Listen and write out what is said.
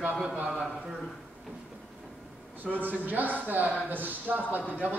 Got whipped by about a third. So it suggests that the stuff like the devil.